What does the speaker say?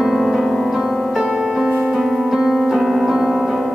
(no speech)